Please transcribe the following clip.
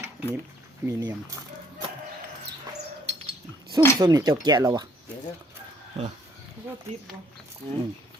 อันนี้มีเนียม ซุ่มนี่เจ้าแกะแล้ววะ เดี๋ยว เออ บ่ติดบ่